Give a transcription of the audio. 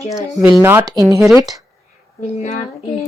Will not inherit. Will not.